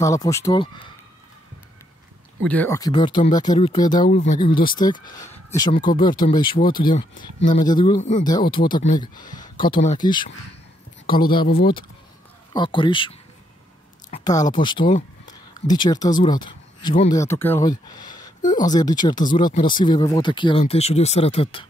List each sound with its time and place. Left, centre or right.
0.0 s speech: centre
2.4 s speech: centre; by 10.0 s left
12.5 s speech: centre